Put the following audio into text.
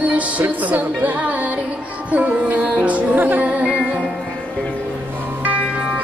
Shoot somebody who wants you.